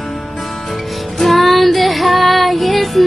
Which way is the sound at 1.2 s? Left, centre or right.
Centre.